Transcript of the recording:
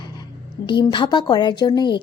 ডিম ভাপা করার জন্য।